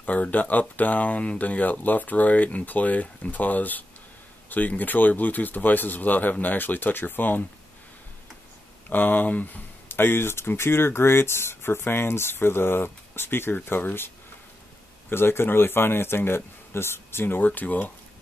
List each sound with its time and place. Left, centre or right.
0.0 s speech: left
8.8 s speech: left
17.5 s speech: left